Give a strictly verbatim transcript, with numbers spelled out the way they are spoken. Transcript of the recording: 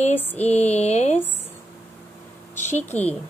This is Cheeky.